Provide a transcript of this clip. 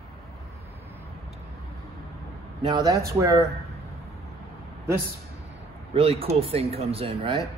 Now that's where this really cool thing comes in, right?